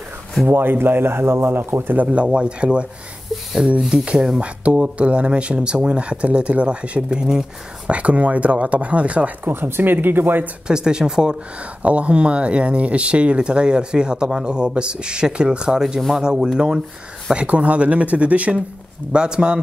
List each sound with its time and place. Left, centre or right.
0.5 s speech: right
2.2 s speech: right
3.9 s speech: centre
7.9 s speech: right
9.5 s speech: right
10.7 s speech: centre
11.8 s speech: right